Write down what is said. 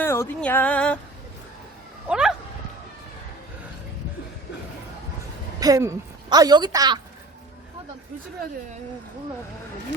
어딨냐? 어라? 뱀. 아, 여기 있다. 아, 난 돼지로 해야 돼. 몰라.